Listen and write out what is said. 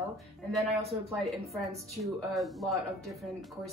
And then I also applied in France to a lot of different courses.